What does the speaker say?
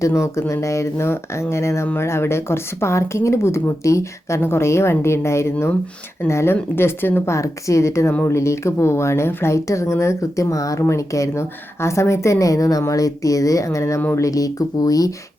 നോക്കുന്നുണ്ടായിരുന്നു. അങ്ങനെ നമ്മൾ അവിടെ കുറച്ച് പാർക്കിങ്ങിന് ബുദ്ധിമുട്ടി, കാരണം കുറേ വണ്ടി ഉണ്ടായിരുന്നു. എന്നാലും ജസ്റ്റ് ഒന്ന് പാർക്ക് ചെയ്തിട്ട് നമ്മൾ ഉള്ളിലേക്ക് പോവുകയാണ്. ഫ്ലൈറ്റ് ഇറങ്ങുന്നത് കൃത്യം 6 മണിക്കായിരുന്നു. ആ സമയത്ത് തന്നെയായിരുന്നു നമ്മൾ എത്തിയത്. അങ്ങനെ നമ്മൾ ഉള്ളിലേക്ക് പോയി.